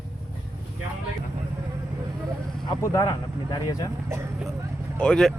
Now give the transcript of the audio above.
আপু দাঁড়ান, আপনি দাঁড়িয়ে যান। ওই যে।